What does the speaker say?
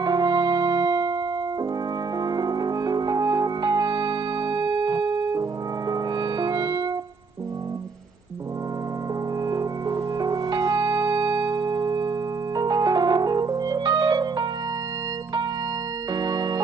(no speech)